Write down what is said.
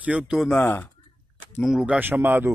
Eu estou num lugar chamado